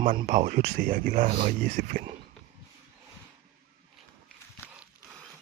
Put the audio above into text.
มันเผาชุดสีอากิล่า120 ฟิน